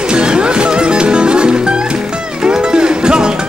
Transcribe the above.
Come.